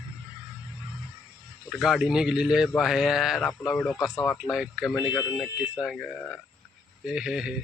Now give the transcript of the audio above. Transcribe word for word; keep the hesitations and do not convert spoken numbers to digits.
तर गाडी निघलेली आहे बाहेर. आपला व्हिडिओ कसा वाटला कमेंट करून नक्की सांगा. हे हे हे.